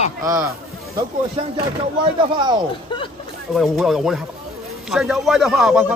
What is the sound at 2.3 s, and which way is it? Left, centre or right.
Speech, centre.